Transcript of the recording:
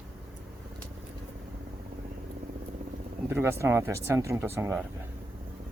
Druga strona też, centrum to są larwy.